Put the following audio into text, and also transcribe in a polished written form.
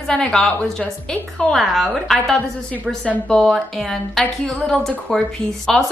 Design I got was just a cloud. I thought this was super simple and a cute little decor piece. Also,